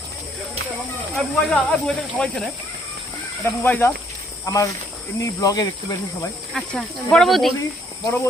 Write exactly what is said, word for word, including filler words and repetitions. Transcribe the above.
আর বুবাইদা, আর বুবাইদা সবাই চেনে। এটা বুবাইদা, আমার এমনি ব্লগে দেখতে পেয়েছেন সবাই। আচ্ছা, বড় বৌদি। বড়।